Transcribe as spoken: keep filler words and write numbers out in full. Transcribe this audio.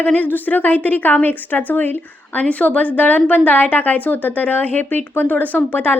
गणेश दुसरं काहीतरी काम एक्स्ट्राचं होईल आणि सोबत दळण पण दळाय टाकायचं होतं, तर हे पीठ पण थोडं संपत आलं.